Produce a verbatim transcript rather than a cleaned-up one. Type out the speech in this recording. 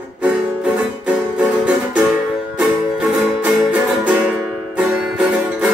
(no speech)